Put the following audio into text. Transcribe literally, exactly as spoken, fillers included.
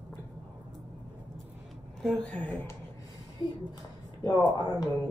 Okay. Y'all, I'm in.